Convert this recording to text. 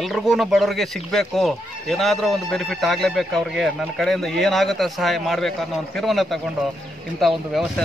ಎಲ್ರಿಗೂ ಬಡವ್ರಿಗೆ ಸಿಗಬೇಕು, ಏನಾದರೂ ಒಂದು ಬೆನಿಫಿಟ್ ಆಗಲೇಬೇಕು ಅವ್ರಿಗೆ, ನನ್ನ ಕಡೆಯಿಂದ ಏನಾಗುತ್ತೆ ಸಹಾಯ ಮಾಡಬೇಕು ಅನ್ನೋ ಒಂದು ತೀರ್ಮಾನ ತಗೊಂಡು ಇಂಥ ಒಂದು ವ್ಯವಸ್ಥೆ.